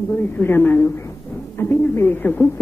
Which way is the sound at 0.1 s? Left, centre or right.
Left.